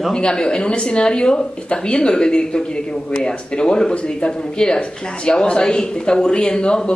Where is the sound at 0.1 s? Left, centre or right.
Left.